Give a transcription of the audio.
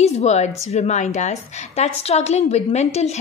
These words remind us that struggling with mental